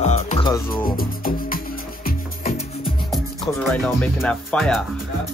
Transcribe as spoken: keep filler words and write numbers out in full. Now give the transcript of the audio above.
Uh, Kuzzle. Kuzzle right now making that fire.